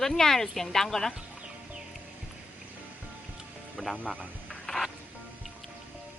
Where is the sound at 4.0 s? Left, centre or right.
Left.